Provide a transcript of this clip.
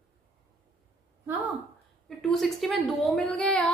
हाँ, ये 260 में दो मिल गए यार।